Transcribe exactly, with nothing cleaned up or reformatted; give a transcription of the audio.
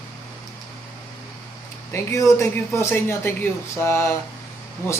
Thank you, thank you po sa inyo. Thank you sa.